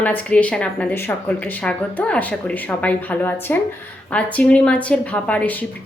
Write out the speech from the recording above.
নাচ ক্রিয়েশন আপনাদের সকলকে স্বাগত। আশা করি সবাই ভালো আছেন। আর চিংড়ি মাছের ভাপা রেসিপি।